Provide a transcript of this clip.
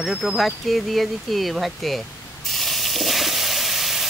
আলুটো ভাজছি, দিয়ে দিচ্ছি ভাজতে।